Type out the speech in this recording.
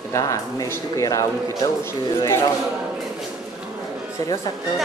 Da, știu că era unchiul tău și era... Serios, actor?